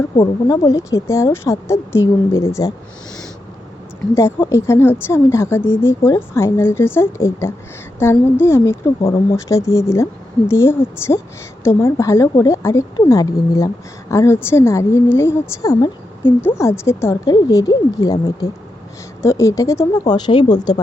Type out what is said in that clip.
করবো না বলে খেতে আরও স্বাদটা দ্বিগুণ বেড়ে যায়। দেখো এখানে হচ্ছে আমি ঢাকা দিয়ে দিয়ে করে ফাইনাল রেজাল্ট এইটা। তার মধ্যেই আমি একটু গরম মশলা দিয়ে দিলাম, দিয়ে হচ্ছে তোমার ভালো করে আরেকটু নাড়িয়ে নিলাম। আর হচ্ছে নাড়িয়ে নিলেই হচ্ছে আমার কিন্তু আজকের তরকারি রেডি গিলা মেটে। তো এটাকে তোমরা কষাই বলতে পারো।